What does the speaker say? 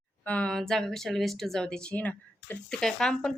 जागा कशाला वेस्ट जाऊ द्यायची, है ना? तर ते काय काम पण.